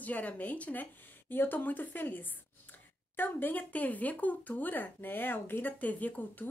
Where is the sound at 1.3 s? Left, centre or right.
Left.